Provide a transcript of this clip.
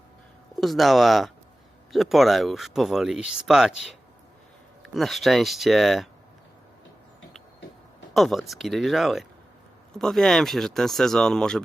Uznała, że pora już powoli iść spać. Na szczęście owocki dojrzały. Obawiałem się, że ten sezon może